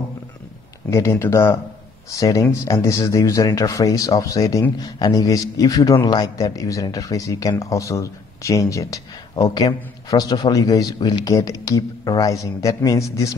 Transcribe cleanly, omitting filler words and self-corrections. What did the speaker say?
Get into the settings, and this is the user interface of setting, and you guys, if you don't like that user interface, you can also change it. Okay, first of all, you guys will get keep rising. That means this